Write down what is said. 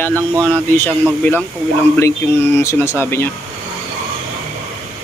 Kaya lang muna natin siyang magbilang kung ilang blink yung sinasabi niya.